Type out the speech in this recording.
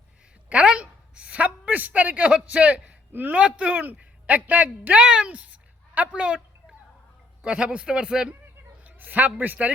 কারণ 26 তারিখে হচ্ছে নতুন একটা গেমস আপলোড। কথা বুঝতে পারছেন? 26 তারিখ।